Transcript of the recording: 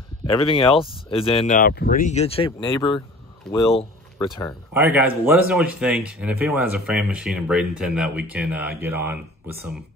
Everything else is in pretty good shape. Neighbor will return. All right, guys, well, let us know what you think. And if anyone has a frame machine in Bradenton that we can get on with some